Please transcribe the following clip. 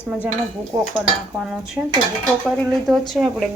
મજાનો ભૂકો કરી નાખવાનો છે. તો ભૂકો કરી લીધો છે આપણે.